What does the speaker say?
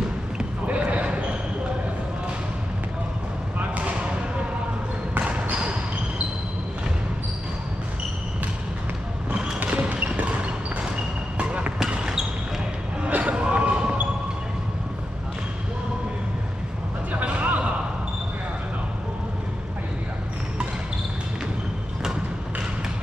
这还能 out？